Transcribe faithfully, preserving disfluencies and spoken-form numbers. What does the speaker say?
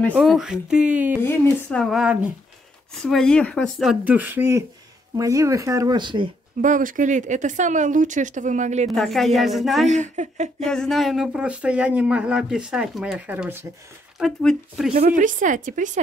Ух ты! Своими словами, свои от души, мои вы хорошие. Бабушка Лид, это самое лучшее, что вы могли Так, а я знаю, я знаю, но просто я не могла писать, моя хорошая. Вот вы присядьте. Да вы присядьте, присядьте.